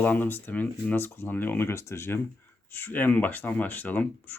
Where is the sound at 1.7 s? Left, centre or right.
Left.